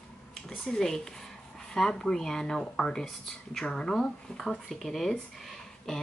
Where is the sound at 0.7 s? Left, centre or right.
Centre.